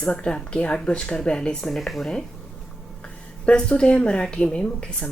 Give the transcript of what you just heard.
वक्त रात के 8:42 हो रहे हैं। प्रस्तुत है मराठी में मुख्य।